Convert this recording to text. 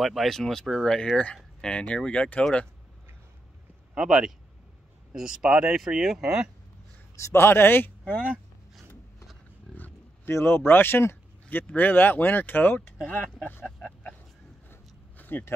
White Bison Whisperer right here, and here we got Koda. Huh, buddy? Is it spa day for you, huh? Spa day, huh? Do a little brushing, get rid of that winter coat. You're